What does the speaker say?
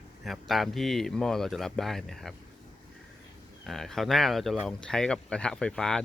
นะครับ ตามที่หม้อเราจะรับได้นะครับ คราวหน้าเราจะลองใช้กับกระทะไฟฟ้า